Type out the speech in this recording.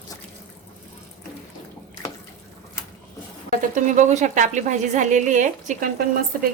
आता तुम्ही बघू शकता आपली भाजी झालेली आहे. चिकन पण मस्तपैकी.